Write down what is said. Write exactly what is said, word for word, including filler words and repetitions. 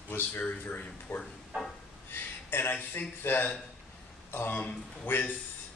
Was very, very important. And I think that um, with